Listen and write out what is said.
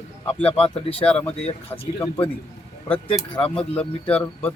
आपल्या पाथर्डी शहरामध्ये एक खाजगी कंपनी प्रत्येक घरामधलं मीटर.